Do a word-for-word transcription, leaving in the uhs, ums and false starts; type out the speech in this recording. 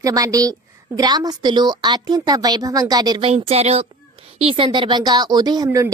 కార్యక్రమాన్ని గ్రామస్తులు అత్యంత వైభవంగా నిర్వహించారు. ఈ సందర్భంగా ఉదయం నుండి.